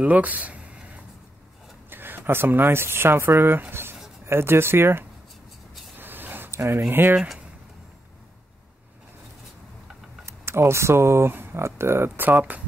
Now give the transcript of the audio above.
Looks has some nice chamfer edges here and in here. Also at the top.